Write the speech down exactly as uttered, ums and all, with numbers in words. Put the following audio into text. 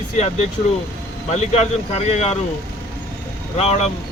అధ్యక్షుడు మల్లికార్జున్ ఖర్గే గారు రావడం.